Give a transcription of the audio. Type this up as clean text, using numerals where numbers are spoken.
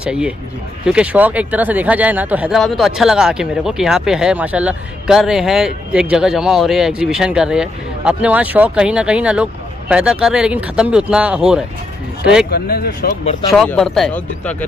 चाहिए, क्योंकि शौक एक तरह से देखा जाए ना तो हैदराबाद में तो अच्छा लगा आके मेरे को कि यहाँ पे है माशाल्लाह कर रहे हैं, एक जगह जमा हो रही है, एग्जीबिशन कर रहे हैं। अपने वहाँ शौक कहीं ना कहीं ना लोग पैदा कर रहे हैं, लेकिन ख़त्म भी उतना हो रहा है। तो एक करने से शौक बढ़ता है, शौक बढ़ता है। शौक जितना।